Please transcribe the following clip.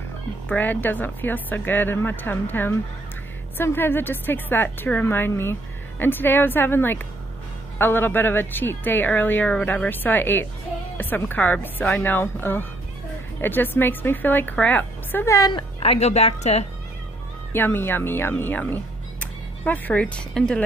Bread doesn't feel so good in my tum-tum. Sometimes it just takes that to remind me. And today I was having like a little bit of a cheat day earlier or whatever, so I ate some carbs, so I know, ugh, it just makes me feel like crap. So then I go back to yummy, yummy, yummy, yummy. My fruit and delicious.